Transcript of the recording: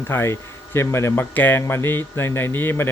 ไทยเช่นไม่ได้มาแกงมานี้ในนี้ไม่ได้